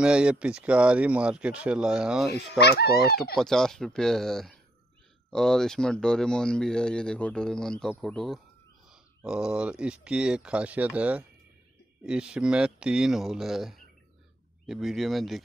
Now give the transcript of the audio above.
मैं ये पिचकारी मार्केट से लाया हूँ, इसका कॉस्ट 50 रुपये है। और इसमें डोरेमोन भी है, ये देखो डोरेमोन का फोटो। और इसकी एक खासियत है, इसमें 3 होल है, ये वीडियो में दिख।